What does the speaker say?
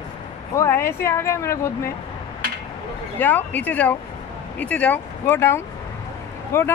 वो ऐसे आ गए मेरे गोद में। जाओ नीचे जाओ, नीचे जाओ, go down, go down.